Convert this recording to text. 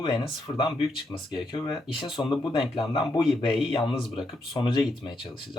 Bu v'nin sıfırdan büyük çıkması gerekiyor ve işin sonunda bu denklemden bu v'yi yalnız bırakıp sonuca gitmeye çalışacağım.